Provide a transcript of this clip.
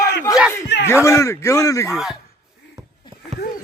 Game হলো, game হলো নাকি?